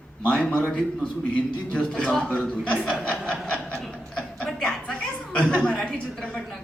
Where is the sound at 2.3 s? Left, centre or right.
Left.